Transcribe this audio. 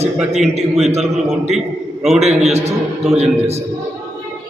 ప్రతి ఇంటికి పోయి తలుపులు కొట్టి రౌడీని చేస్తూ దౌర్జన్యం చేశారు.